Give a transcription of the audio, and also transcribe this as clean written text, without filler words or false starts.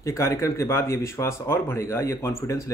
ये कार्यक्रम के बाद ये विश्वास और बढ़ेगा, ये कॉन्फिडेंस।